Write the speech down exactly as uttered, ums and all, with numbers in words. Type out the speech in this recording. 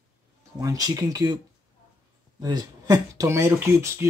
One chicken cube. There's tomato cubes.